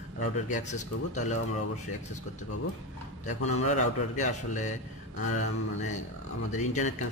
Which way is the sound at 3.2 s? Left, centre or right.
Centre.